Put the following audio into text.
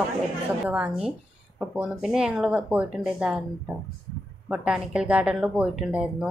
ചോക്ലേറ്റ്സൊക്കെ വാങ്ങി പോന്നു. പിന്നെ ഞങ്ങൾ പോയിട്ടുണ്ട് ഇതാണ് കേട്ടോ, ബൊട്ടാണിക്കൽ ഗാർഡനിൽ പോയിട്ടുണ്ടായിരുന്നു.